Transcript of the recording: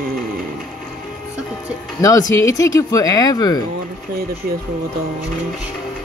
Suck a tit. No, T, it take you forever. I want to play the PS4 with the launch.